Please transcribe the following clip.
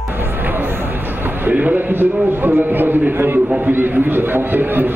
Et voilà qui s'annonce pour la troisième épreuve de Grand Prix des Pouliches à 37%.